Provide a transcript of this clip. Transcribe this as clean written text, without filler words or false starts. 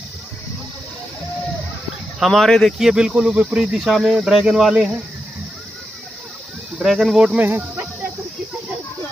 हमारे देखिए बिल्कुल विपरीत दिशा में ड्रैगन वाले हैं, ड्रैगन बोट में हैं।